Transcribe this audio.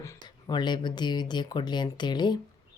ಒಳ್ಳೆ ಬುದ್ಧಿ ವಿದ್ಯೆ ಕೊಡಲಿ ಅಂತೇಳಿ.